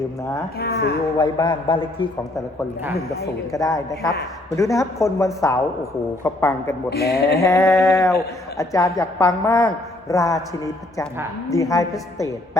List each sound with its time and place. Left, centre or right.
0.6 s speech: left
1.2 s a woman's voice: centre
3.5 s a woman's voice: centre
6.9 s speech: left
7.4 s a woman's voice: centre